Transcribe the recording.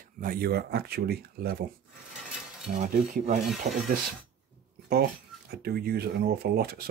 that you are actually level. Now I do keep right on top of this bar. I do use it an awful lot, so